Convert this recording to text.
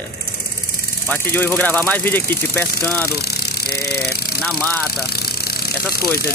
A partir de hoje eu vou gravar mais vídeo aqui, tipo pescando, na mata, essas coisas.